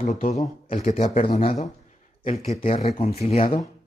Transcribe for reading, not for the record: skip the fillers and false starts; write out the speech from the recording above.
Todo, el que te ha perdonado, el que te ha reconciliado.